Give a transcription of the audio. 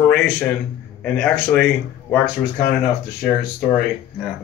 Inspiration, and actually, Waxer was kind enough to share his story.